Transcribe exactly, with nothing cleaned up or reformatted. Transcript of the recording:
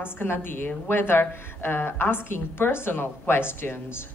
Ask Nadir whether uh, asking personal questions.